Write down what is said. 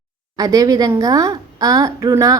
అదేవిధంగా అరుణ.